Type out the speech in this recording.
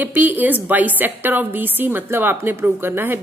AP is bisector of BC, मतलब आपने prove करना है।